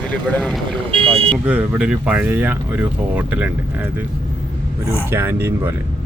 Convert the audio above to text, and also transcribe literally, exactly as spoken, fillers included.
ഇതിലിവിടെ നമുക്കൊരു നമുക്ക് ഇവിടെ ഒരു പഴയ ഒരു ഹോട്ടലുണ്ട്, അതായത് ഒരു ക്യാൻറ്റീൻ പോലെ.